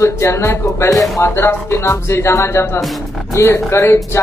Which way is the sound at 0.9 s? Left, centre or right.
Centre.